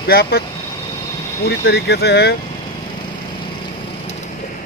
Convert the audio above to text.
व्यापक पूरी तरीके से है।